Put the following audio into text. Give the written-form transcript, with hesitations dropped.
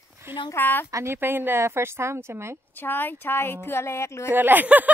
พี่น้องคะ อันนี้เป็น first time ใช่ไหม ใช่ใช่เทือแรกเลย เทื่อแรก